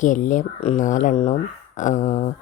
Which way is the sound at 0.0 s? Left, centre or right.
Left.